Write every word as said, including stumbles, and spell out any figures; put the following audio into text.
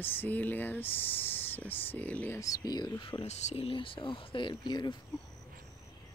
Azaleas, azaleas, beautiful azaleas. Oh, they're beautiful.